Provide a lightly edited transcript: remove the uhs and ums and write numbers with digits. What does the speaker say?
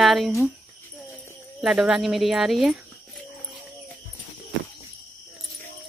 आ रही हूँ, लाडो रानी मेरी आ रही है।